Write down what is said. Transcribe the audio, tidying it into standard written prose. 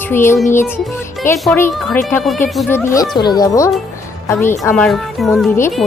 ছুঁয়েও নিয়েছি। এরপরেই ঘরের ঠাকুরকে পুজো দিয়ে চলে যাব আমি আমার মন্দিরে।